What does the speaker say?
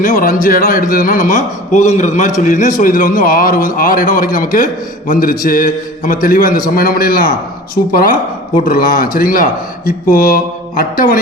ஒரு 5 இடம் எடுத்ததுன்னா நம்ம போதுங்கிறது மாதிரி சொல்லியிருந்தேன். ஸோ இதில் வந்து 6 இடம் வரைக்கும் நமக்கு வந்துருச்சு. நம்ம தெளிவாக இந்த சம்ம என்ன பண்ணிடலாம், சூப்பராக போட்டுடலாம். சரிங்களா? இப்போது அட்டவணை.